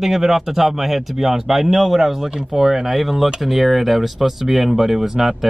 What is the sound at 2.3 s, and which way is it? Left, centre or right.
Speech, centre.